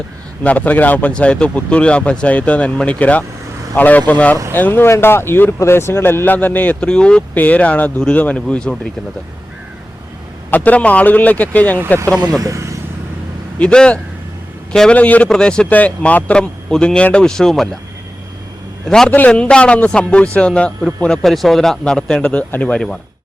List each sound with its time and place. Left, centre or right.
0.4 s speech: centre
10.5 s speech: centre
12.4 s a man's voice: right
13.6 s speech: centre
18.9 s speech: centre